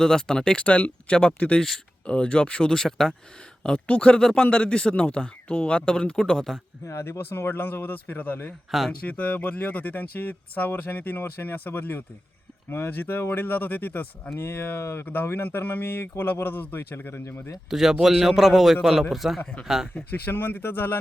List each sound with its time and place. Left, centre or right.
0.0 s speech: centre
3.8 s speech: left
4.2 s speech: centre
4.4 s speech: left
6.8 s speech: left
14.8 s speech: left
15.0 s speech: left
17.7 s a man's voice: centre
20.2 s speech: left